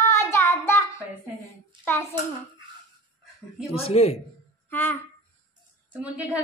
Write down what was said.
ज्यादा पैसे हैं। पैसे हैं। इसलिए। हाँ। तुम उनके घर।